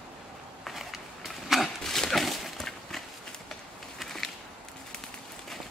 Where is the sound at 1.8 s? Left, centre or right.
Centre.